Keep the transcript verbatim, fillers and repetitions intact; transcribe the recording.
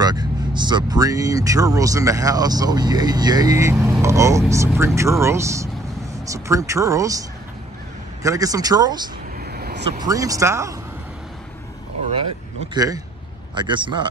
Truck. Supreme Churros in the house. Oh, yay, yay. Uh-oh, Supreme Churros. Supreme Churros. Can I get some churros? Supreme style? All right. Okay. I guess not.